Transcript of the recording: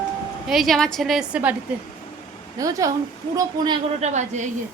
এই যে আমার ছেলে এসছে বাড়িতে, দেখেছো? এখন পুরো 10:45 বাজে। এই যে।